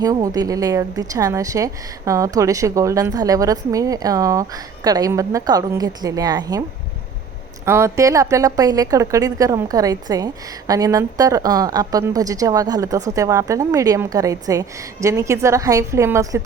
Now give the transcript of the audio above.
होऊ दिलेले. अगदी छान असे थोडेसे गोल्डन झाल्यावरच मी कढाईमधनं काढून घेतलेले आहे. तेल आपल्याला पहिले कडकडीत गरम करायचं आहे आणि नंतर आपण भजी जेव्हा घालत असो तेव्हा आपल्याला मीडियम करायचं आहे, जेणे की जर हाय फ्लेम असली.